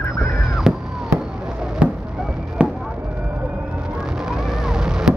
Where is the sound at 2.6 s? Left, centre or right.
Centre.